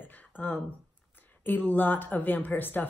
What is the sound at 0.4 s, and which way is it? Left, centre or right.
Speech, left.